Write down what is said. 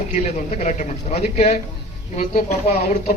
ಕೀಲೆದು ಅಂತ ಗಲಾಟೆ ಮಾಡ್ತಾರೆ. ಅದಕ್ಕೆ ಇವತ್ತು ಪಾಪ ಅವ್ರು ತಪ್ಪು.